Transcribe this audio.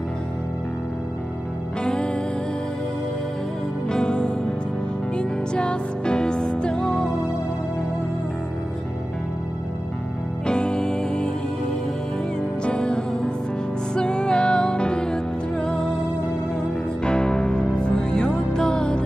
Enrobed in jasper stone, angels surround your throne, for your God.